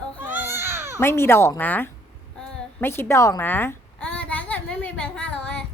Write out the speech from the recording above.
โอเค ไม่มีดอกนะ เออ ไม่คิดดอกนะ เออถ้าเกิดไม่มีแบงค์500อะ